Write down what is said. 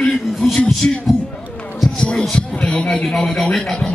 Vifusi usiku. Sasa wewe usiku utaonaje? Na wajaweka hata.